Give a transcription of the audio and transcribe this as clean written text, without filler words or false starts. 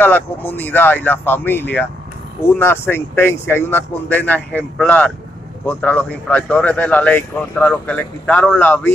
A la comunidad y la familia una sentencia y una condena ejemplar contra los infractores de la ley, contra los que le quitaron la vida.